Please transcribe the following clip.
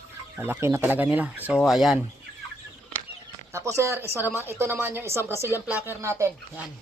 Lalaki na talaga nila. So ayan. Tapos sir, ito naman yung isang Brazilian plucker natin. Yan.